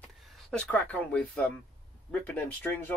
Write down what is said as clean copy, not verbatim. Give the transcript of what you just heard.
Let's crack on with ripping them strings